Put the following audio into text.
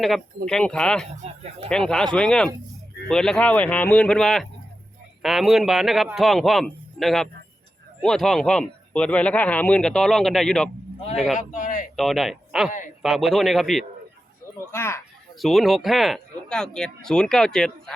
นะครับ แข้งขา แข้งขาสวยงาม เปิดราคาไว้ 50,000 เพิ่นว่า 50,000 บาทนะครับ ท้องพร้อมนะครับ งัวท้องพร้อม เปิดไว้ราคา 50,000 ก็ต่อรองกันได้อยู่ดอกนะครับ ต่อได้ ต่อได้ เอ้า ฝากเบอร์โทรหน่อยครับพี่ 065 065 097 097